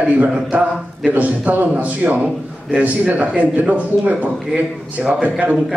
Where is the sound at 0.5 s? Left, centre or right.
Right.